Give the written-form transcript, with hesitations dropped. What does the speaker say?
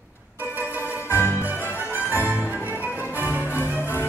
(no speech)